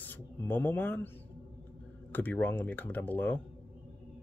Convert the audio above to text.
Momomon? Could be wrong, let me comment down below.